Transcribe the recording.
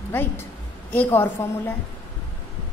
Right. एक और formula है।